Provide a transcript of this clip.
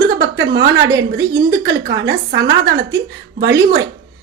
முருக பக்தர் மாநாடு என்பது இந்துக்களுக்கான சனாதனத்தின் வழிமுறை.